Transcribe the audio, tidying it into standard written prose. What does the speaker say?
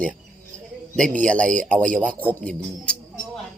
เนี่ย ได้มีอะไรอวัยวะครบเนี่ยมัน